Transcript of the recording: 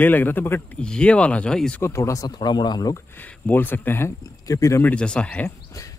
लग रहा था, बट ये वाला जो है इसको थोड़ा सा थोड़ा मोड़ा हम लोग बोल सकते हैं कि पिरामिड जैसा है।